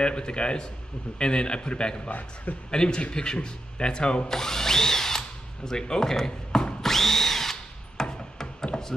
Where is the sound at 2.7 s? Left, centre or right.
Left.